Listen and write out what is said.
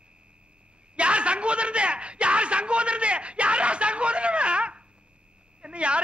யார் சங்கோதரது? யார் சங்கோதரது? யாரா சங்கோதரவ? என்ன யாரு?